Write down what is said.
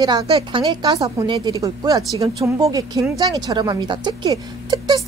바지락을 당일 까서 보내드리고 있고요. 지금 전복이 굉장히 저렴합니다. 특히 특대.